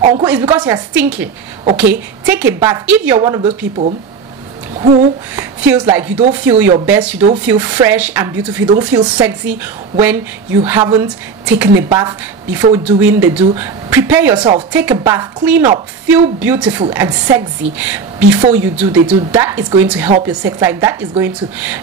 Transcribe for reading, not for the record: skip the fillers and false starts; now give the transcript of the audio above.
Uncle, it's because you're stinky. Okay, take a bath. If you're one of those people who feels like you don't feel your best, you don't feel fresh and beautiful, you don't feel sexy when you haven't taken a bath before doing the do, prepare yourself, take a bath, clean up, feel beautiful and sexy before you do the do. That is going to help your sex life. That is going to